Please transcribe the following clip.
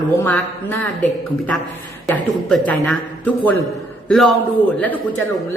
หรือว่ามาร์กหน้าเด็กของพี่ตั๊กอยากให้ทุกคนเปิดใจนะ ทุกคนลองดูและทุกคนจะหลง